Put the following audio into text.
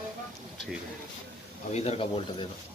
ठीक है। अब इधर का बोल्ट दे दो।